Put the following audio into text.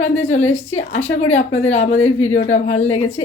প্রান্তে চলে এসেছি। আশা করি আপনাদের আমাদের ভিডিওটা ভালো লেগেছে।